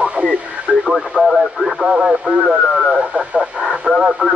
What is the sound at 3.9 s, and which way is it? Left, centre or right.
Radio, centre.